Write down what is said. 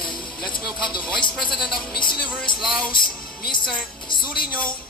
Let's welcome the Vice President of Miss Universe Laos, Mr. Souligno.